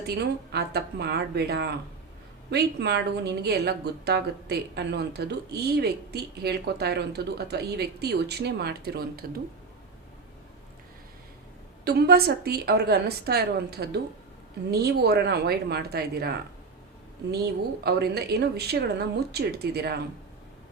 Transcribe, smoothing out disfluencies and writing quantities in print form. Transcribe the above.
ಸತಿನೂ ಆ ತಪ್ಪು ಮಾಡಬೇಡ, ವೆಯ್ಟ್ ಮಾಡು, ನಿನಗೆ ಎಲ್ಲ ಗೊತ್ತಾಗುತ್ತೆ ಅನ್ನುವಂಥದ್ದು ಈ ವ್ಯಕ್ತಿ ಹೇಳ್ಕೊತಾ ಇರುವಂಥದ್ದು ಅಥವಾ ಈ ವ್ಯಕ್ತಿ ಯೋಚನೆ ಮಾಡ್ತಿರುವಂಥದ್ದು. ತುಂಬ ಸತಿ ಅವ್ರಿಗೆ ಅನ್ನಿಸ್ತಾ ಇರುವಂಥದ್ದು, ನೀವು ಅವರನ್ನು ಅವಾಯ್ಡ್ ಮಾಡ್ತಾ ಇದ್ದೀರಾ, ನೀವು ಅವರಿಂದ ಏನೋ ವಿಷಯಗಳನ್ನು ಮುಚ್ಚಿಡ್ತಿದ್ದೀರಾ.